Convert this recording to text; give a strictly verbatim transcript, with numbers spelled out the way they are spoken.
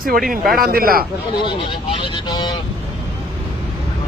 ಹೊಡಿ, ನೀನ್ ಬೇಡ ಅಂದಿಲ್ಲ. ಸರ್ಕಲ್ ಹೋಗಲ್ಲ.